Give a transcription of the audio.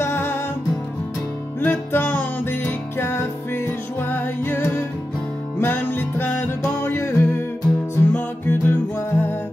Le temps des cafés joyeux, même les trains de banlieue se moquent de moi.